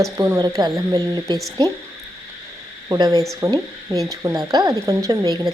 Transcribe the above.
Spoon వరకు అల్లం వెల్లుల్లి పేస్ట్ని కూడా వేసుకొని వేయించుకున్నాక అది కొంచెం వేగిన.